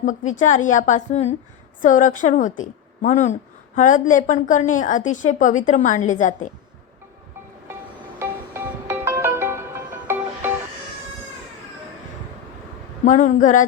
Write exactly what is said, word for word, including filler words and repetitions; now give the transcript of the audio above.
विचार यापासून संरक्षण होते. म्हणून हळद लेपन करणे अतिशय पवित्र मानले जाते. म्हणून घरात.